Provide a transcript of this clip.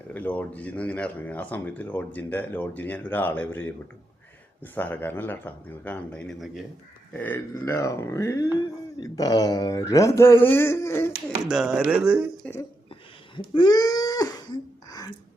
ലോഡ്ജിൽ നിന്ന് ഇങ്ങനെ ഇറങ്ങി. ആ സമയത്ത് ലോഡ്ജിൽ ഞാൻ ഒരാളെ പരിചയപ്പെട്ടു. നിസ്സാരക്കാരനല്ല കേട്ടോ, നിങ്ങൾ കാണണ്ട ഇനി നോക്കിയേ. എന്റെ അമ്മേ, ഇതാരതള്, ഇതാരത്?